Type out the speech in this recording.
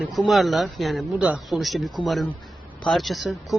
Kumarla, yani bu da sonuçta bir kumarın parçası.